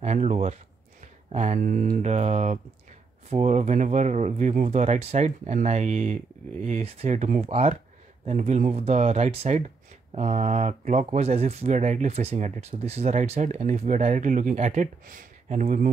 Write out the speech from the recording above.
and lower. And for whenever we move the right side and I say to move R, then we'll move the right side clockwise as if we are directly facing at it. So this is the right side, and if we are directly looking at it and we move